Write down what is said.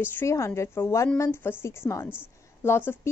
300 for 1 month for 6 months. Lots of